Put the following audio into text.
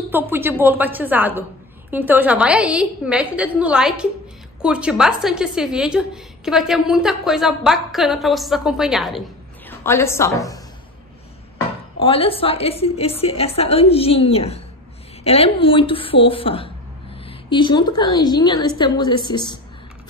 Topo de bolo batizado. Então já vai aí, mete o dedo no like, curte bastante esse vídeo, que vai ter muita coisa bacana para vocês acompanharem. Olha só. Olha só essa anjinha. Ela é muito fofa. E junto com a anjinha nós temos esses